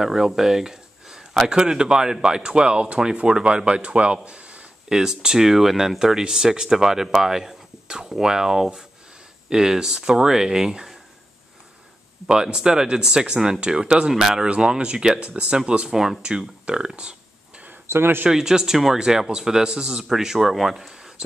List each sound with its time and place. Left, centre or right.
0.0 s speech: centre
4.8 s speech: centre
12.3 s speech: centre
16.2 s speech: centre
17.8 s speech: right
18.3 s speech: centre